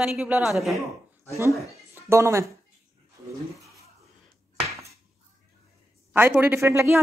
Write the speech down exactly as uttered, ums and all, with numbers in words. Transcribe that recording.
नहीं क्यों ब्लर आ जाता है। हम्म दोनों में आई थोड़ी डिफरेंट लगी।